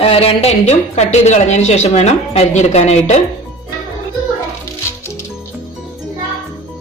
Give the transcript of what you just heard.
രണ്ട് എൻഡും കട്ട് ചെയ്ത് കളഞ്ഞതിന് ശേഷം വേണം അരിഞ്ഞെടുക്കാനായിട്ട്.